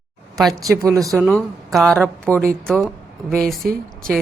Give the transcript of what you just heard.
పచ్చి పులుసును కారప్పొడితో వేసి.